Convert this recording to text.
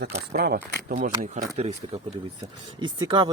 Така справа, то можна і характеристика подивитися. Із цікавих.